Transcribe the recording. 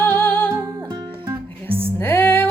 Рясне.